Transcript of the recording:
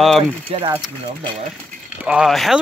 Dead ass, you know, nowhere. Heather.